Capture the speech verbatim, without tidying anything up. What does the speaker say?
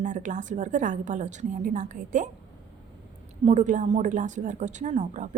గ్లాసుల వరకు రాగి పాలు వచ్చినాయండి నాకైతే. మూడు గ్లా మూడు గ్లాసుల వరకు వచ్చినా నో ప్రాబ్లం.